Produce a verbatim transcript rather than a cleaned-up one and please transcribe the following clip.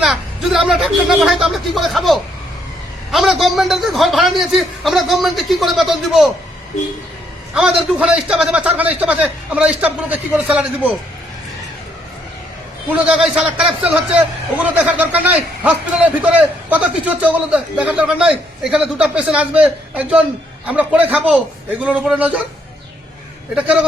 না। যদি আমরা ডাক্তার না পাঠাই, তো আমরা কি করে খাবো? আমরা গভর্নমেন্টের ঘর ভাড়া নিয়েছি, আমরা গভর্নমেন্টকে কি করে বেতন দিব? আমাদের দুখানা স্টাফ আছে বা চারখানা স্টাফ আছে, আমরা স্টাফগুলোকে কি করে স্যালারি দিব? কোনো জায়গায় সারা কারাপশন হচ্ছে, ওগুলো দেখার দরকার নাই। হসপিটালের ভিতরে কত কিছু হচ্ছে, ওগুলো দে- দেখার দরকার নাই। এখানে দুটা পেশেন্ট আসবে একজন, আমরা করে খাবো, এগুলোর উপরে নজর। এটা কেন?